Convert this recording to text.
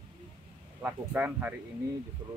Lakukan hari ini di seluruh